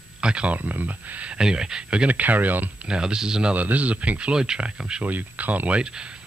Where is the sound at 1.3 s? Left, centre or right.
Centre.